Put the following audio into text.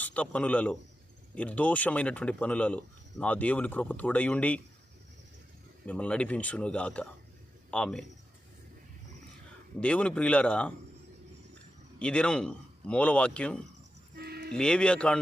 పనులలో, నిర్దోషమైనటువంటి పనులలో నా దేవుని కృప తోడయుండి మిమ్మల్ని నడిపించునుగాక. ఆమేన్. దేవుని ప్రియులారా, ఈ దినం మూలవాక్యం లేవీయకాండం.